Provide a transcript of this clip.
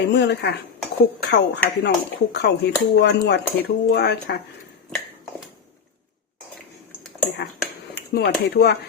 มือเลยค่ะคลุกเข่าค่ะพี่น้องคลุกเข่าให้ทั่วนวดให้ทั่วค่ะ นี่ค่ะ นวดให้ทั่ว